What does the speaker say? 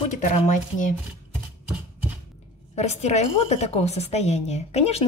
Будет ароматнее. Растираю вот до такого состояния. Конечно,